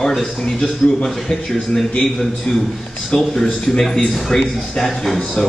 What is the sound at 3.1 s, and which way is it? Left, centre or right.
A man's voice, centre.